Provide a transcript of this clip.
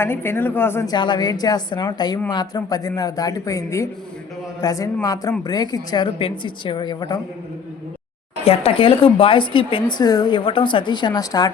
కానీ పెన్నుల కోసం చాలా వెయిట్ చేస్తున్నాం. టైం మాత్రం 10:30 దాటిపోయింది. ప్రజెంట్ మాత్రం బ్రేక్ ఇచ్చారు పెన్స్ ఇవ్వటం. ఎట్టకేలకు బాయ్స్కి పెన్స్ ఇవ్వటం సతీష్ అన్న స్టార్ట్.